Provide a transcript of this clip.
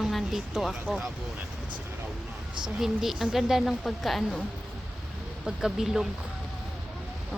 Nandito ako. So hindi, ang ganda ng pagka ano, pagkabilog.